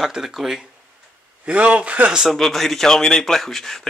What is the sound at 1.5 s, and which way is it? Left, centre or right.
Speech, right.